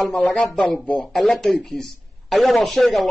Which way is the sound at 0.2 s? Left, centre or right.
Centre.